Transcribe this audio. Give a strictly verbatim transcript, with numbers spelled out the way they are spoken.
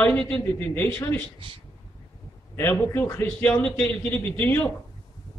Aynı dindi, din değişmemişti. E bugün Hristiyanlıkla ilgili bir din yok.